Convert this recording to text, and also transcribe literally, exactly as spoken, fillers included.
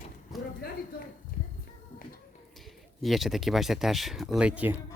Є ще такі, бачите, теж литі.